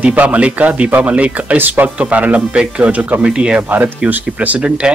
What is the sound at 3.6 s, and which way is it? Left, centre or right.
Speech, right.